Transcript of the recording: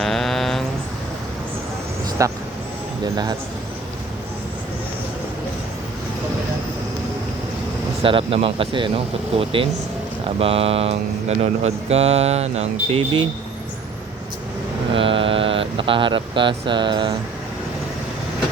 Ng stock. Diyan lahat. Sarap naman kasi, no, kutkutin habang nanonood ka ng TV. Nakaharap ka sa